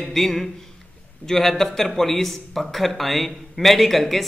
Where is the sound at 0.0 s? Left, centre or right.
Centre.